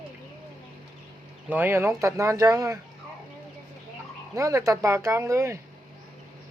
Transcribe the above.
น้อยอะน้องตัดนานจังอะ นั่นแหละตัดป่ากลางเลย